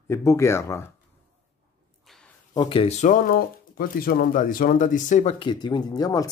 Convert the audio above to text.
E Bougherra. Ok, sono... Quanti sono andati? Sono andati 6 pacchetti, quindi andiamo al